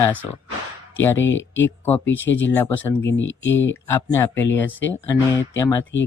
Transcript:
હશો ત્યારે એક કોપી છે જિલ્લા પસંદગીની એ આપને આપેલી હશે અને તેમાંથી.